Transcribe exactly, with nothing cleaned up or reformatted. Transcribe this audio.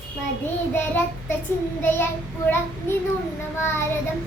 മതേതരത്വ ചിന്തയാൽ പുളഞ്ഞു നിന്ന ഭാരതം.